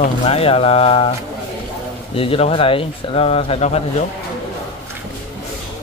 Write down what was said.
Nãy giờ là gì chứ đâu phải thầy đâu phải thầy Dũng.